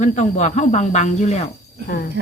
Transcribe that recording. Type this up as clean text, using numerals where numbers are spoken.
พิ่นต้องบอกเฮาบังๆอยู่แล้ว ค่ะ